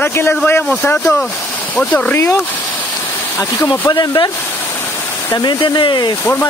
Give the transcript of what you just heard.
Aquí les voy a mostrar otro río. Aquí, como pueden ver, también tiene forma.